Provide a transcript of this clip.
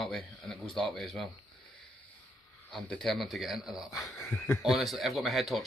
That way, and it goes that way as well. I'm determined to get into that. Honestly, I've got my head torch.